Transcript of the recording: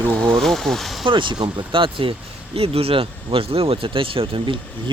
Року, хорошій комплектації. І дуже важливо це те, що автомобіль.